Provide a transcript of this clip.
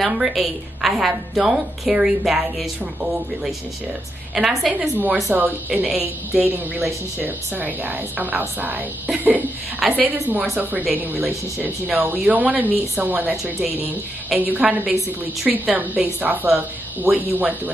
Number 8, I have don't carry baggage from old relationships. And I say this more so in a dating relationship. Sorry guys, I'm outside. I say this more so for dating relationships. You know, you don't want to meet someone that you're dating and you kind of basically treat them based off of what you went through.